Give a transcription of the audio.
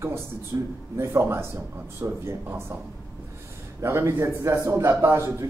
Constitue une information, quand tout ça vient ensemble. La remédiatisation de la page et du